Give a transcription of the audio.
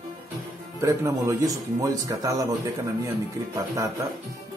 Πρέπει να ομολογήσω ότι μόλις κατάλαβα ότι έκανα μία μικρή πατάτα.